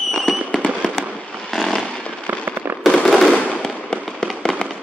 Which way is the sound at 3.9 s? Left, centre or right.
Left.